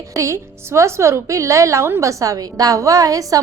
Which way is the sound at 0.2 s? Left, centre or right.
Right.